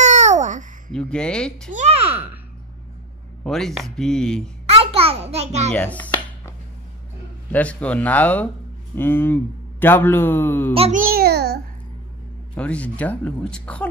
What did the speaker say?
You get? Yeah. What is B? I got it. I got it. Yes. Let's go now in W. W. What is W? Which color?